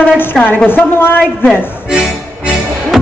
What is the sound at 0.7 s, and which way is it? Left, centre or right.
Speech, left.